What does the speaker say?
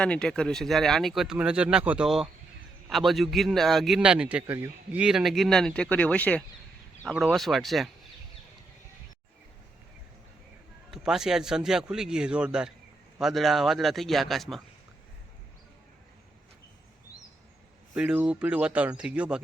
ગિરનારની ટેકરીઓ છે. જ્યારે આની કોઈ તમે નજર નાખો તો આ બાજુ ગિરનારની ટેકરીઓ, ગીર અને ગિરનારની ટેકરીઓ વચ્ચે આપણો વસવાટ છે. તો પાછી આજ સંધ્યા ખુલી ગઈ છે જોરદાર, વાદળા વાદળા થઈ ગયા આકાશમાં, પીળું પીળું વાતાવરણ થઈ ગયું બાકી.